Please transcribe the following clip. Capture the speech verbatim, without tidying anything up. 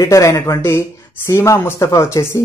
Editor అయినటువంటి సీమా ముస్తఫా వచ్చేసి.